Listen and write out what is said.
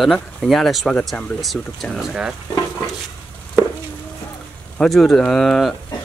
गर्न यहाँलाई स्वागत छ हाम्रो यस युट्युब च्यानलमा। नमस्कार। हजुर।